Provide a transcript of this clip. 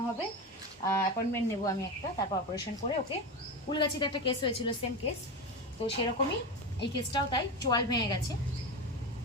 হবে। অ্যাপয়েন্টমেন্ট নেবো আমি একটা, তারপর অপারেশন করে ওকে। কুলগাছিতে একটা কেস হয়েছিল, সেম কেস, তো সেরকমই এই কেসটাও তাই, চোয়াল ভেঙে গেছে।